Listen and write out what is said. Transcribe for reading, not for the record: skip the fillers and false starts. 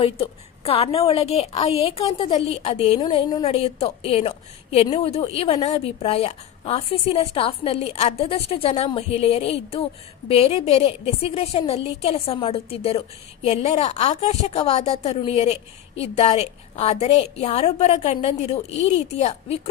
ಹೋಯಿತು. ಕಾರ್ನ ಒಳಗೆ ಆ ಏಕಾಂತದಲ್ಲಿ ಅದೇನು ಏನು ನಡೆಯುತ್ತೋ ಏನೋ ಎನ್ನುವುದು ಇವನ ಅಭಿಪ್ರಾಯ. ಆಫೀಸಿನ ಸ್ಟಾಫ್ನಲ್ಲಿ ಅರ್ಧದಷ್ಟು ಜನ ಮಹಿಳೆಯರೇ ಇದ್ದು ಬೇರೆ ಬೇರೆ ಡೆಸಿಗ್ನೇಷನ್ನಲ್ಲಿ ಕೆಲಸ ಮಾಡುತ್ತಿದ್ದರು. ಎಲ್ಲರ ಆಕರ್ಷಕವಾದ ತರುಣಿಯರೇ ಇದ್ದಾರೆ. ಆದರೆ ಯಾರೊಬ್ಬರ ಗಂಡಂದಿರು ಈ ರೀತಿಯ ವಿಕೃತ.